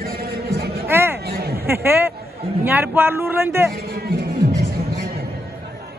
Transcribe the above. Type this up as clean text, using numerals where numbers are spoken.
Ñaari poids lourd lañ de.